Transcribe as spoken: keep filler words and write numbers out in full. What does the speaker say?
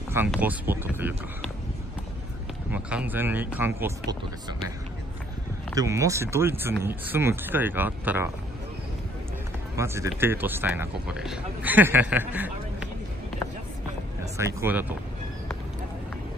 観光スポットというか、まあ、完全に観光スポットですよね。でも、もしドイツに住む機会があったら、マジでデートしたいな、ここで。いや、最高だと。